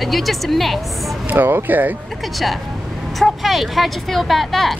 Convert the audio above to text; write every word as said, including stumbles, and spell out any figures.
You're just a mess. Oh, okay. Look at you. Prop eight, how do you feel about that?